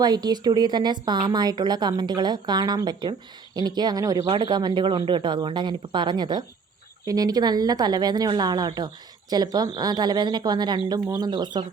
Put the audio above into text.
YT സ്റ്റുഡിയോയിൽ തന്നെ സ്പാമായിട്ടുള്ള കമൻറ്റുകൾ കാണാൻ പറ്റും. എനിക്ക് അങ്ങനെ ഒരുപാട് കമൻറ്റുകളുണ്ട് കേട്ടോ, അതുകൊണ്ടാണ് ഞാനിപ്പോൾ പറഞ്ഞത്. പിന്നെ എനിക്ക് നല്ല തലവേദനയുള്ള ആളാണ് കേട്ടോ. ചിലപ്പം തലവേദനയൊക്കെ വന്നാൽ 2-3 ദിവസമൊക്കെ.